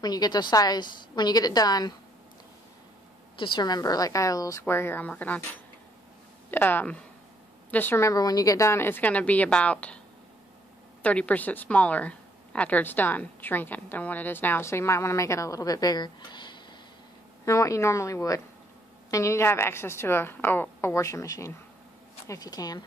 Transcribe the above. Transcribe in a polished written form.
When you get the size, when you get it done, just remember, like I have a little square here I'm working on. Just remember when you get done, it's going to be about 30% smaller after it's done shrinking than what it is now. So you might want to make it a little bit bigger than what you normally would. And you need to have access to a washing machine if you can.